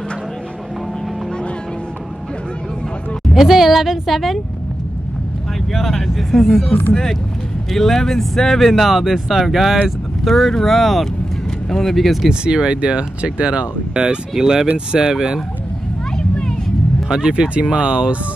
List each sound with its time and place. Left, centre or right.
3.3 s speech: centre
5.7 s speech: centre
10.2 s speech: centre
12.3 s speech: centre
14.3 s speech: centre
16.2 s a sound: centre
17.1 s speech: right